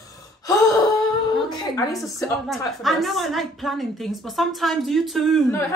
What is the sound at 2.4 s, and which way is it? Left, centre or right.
A woman's voice, centre.